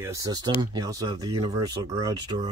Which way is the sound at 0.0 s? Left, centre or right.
Centre.